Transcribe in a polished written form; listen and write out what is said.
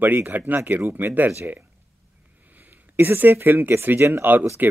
बड़ी घटना के रूप में दर्ज है। इससे फिल्म के सृजन और उसके।